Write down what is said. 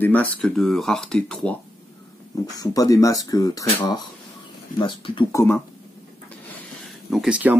Des masques de rareté 3. Donc ce ne sont pas des masques très rares, des masques plutôt communs. Donc est-ce qu'il y a un